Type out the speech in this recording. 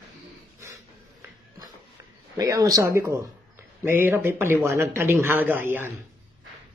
Kaya ang sabi ko, mahirap ipaliwanag, talinghaga yan.